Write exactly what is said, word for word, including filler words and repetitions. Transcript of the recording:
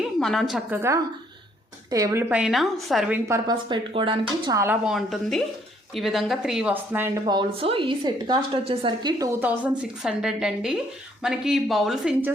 మనం చక్కగా టేబుల్ పైన సర్వింగ్ పర్పస్ పెట్టుకోవడానికి చాలా బాగుంటుంది. ఈ విధంగా త్రీ వస్తున్నాయండి బౌల్స్. ఈ సెట్ కాస్ట్ వచ్చేసరికి two thousand six hundred అండి. మనకి బౌల్స్ ఇంచెస్.